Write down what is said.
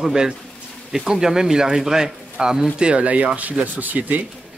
Rebelle. Et quand bien même il arriverait à monter la hiérarchie de la société,